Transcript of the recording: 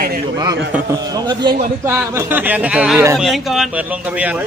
ลงทะเบียนก่อนดีกว่า ลงทะเบียน ลงทะเบียนก่อน เปิดลงทะเบียน